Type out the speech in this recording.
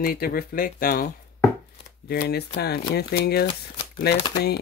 Need to reflect on during this time. Anything else? Last thing?